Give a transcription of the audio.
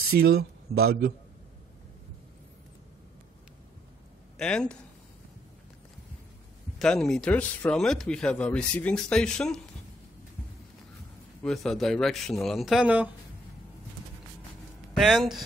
Seal bug. And 10 meters from it we have a receiving station with a directional antenna and